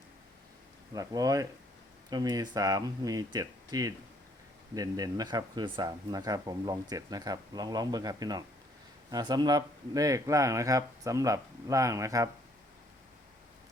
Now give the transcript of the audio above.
หลักร้อย ก็มี 3 มี 7 ที่ เด่นๆนะครับ คือ 3 นะครับ ผมลอง 7 นะครับ ลองเบิ่งครับพี่น้อง สำหรับเลขล่างนะครับสำหรับล่างนะครับ